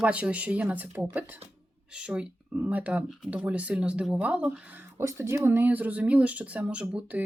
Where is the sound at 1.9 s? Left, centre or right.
Centre.